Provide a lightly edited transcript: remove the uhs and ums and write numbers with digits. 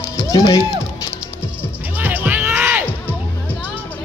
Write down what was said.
Chuẩn bị.